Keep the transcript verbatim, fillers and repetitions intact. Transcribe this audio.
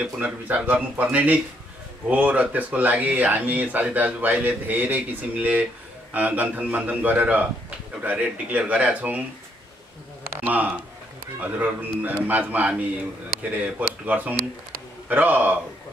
पुनर्विचार गर्नुपर्ने नै हो र त्यसको लागि हामी साली दाजुभाइले धेरै किसिमले गन्थन मन्थन गरेर एउटा रेट डिक्लेयर गरेका छौँ। म हजुरहरू माझमा हामी के अरे पोस्ट गर्छौँ र।